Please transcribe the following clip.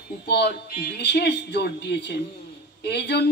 উপর বিশেষ জোর দিয়েছেন। এই জন্য।